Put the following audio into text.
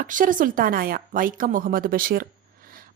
അക്ഷരസുൽത്താനായ Vaikom Muhammad Basheer.